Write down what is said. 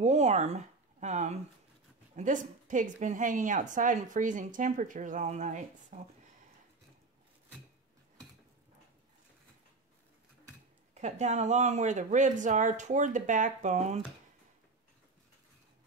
Warm. And this pig's been hanging outside in freezing temperatures all night. So cut down along where the ribs are toward the backbone.